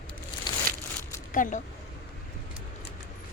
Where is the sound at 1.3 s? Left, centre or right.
Left.